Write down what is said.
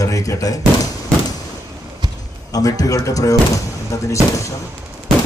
അറിയിക്കട്ടെ. അമിട്ടുകളുടെ പ്രയോഗം കണ്ടതിന് ശേഷം.